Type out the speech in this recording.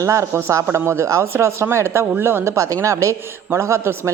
நல்லாயிருக்கும் சாப்பிடும் போது. அவசர அவசரமாக எடுத்தால் உள்ளே வந்து பார்த்திங்கன்னா அப்படியே மிளகாத்தூள் ஸ்மெல்.